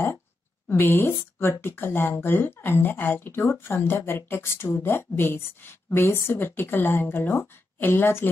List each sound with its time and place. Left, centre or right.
0.7 s speech: left